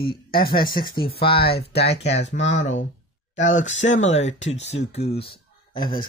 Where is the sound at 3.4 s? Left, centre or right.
Left.